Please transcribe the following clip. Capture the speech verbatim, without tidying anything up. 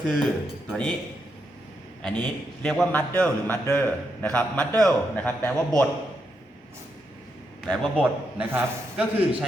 คือตัวนี้ อันนี้เรียกว่า muddle หรือ mudder นะครับ muddle นะครับแปลว่าบด แปลว่าบดนะครับ ก็คือใช้